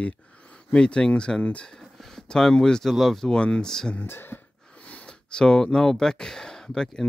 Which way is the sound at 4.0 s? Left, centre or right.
Left.